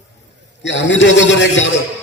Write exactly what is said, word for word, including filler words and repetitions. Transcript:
की आम्ही दोघं जर एक झालो.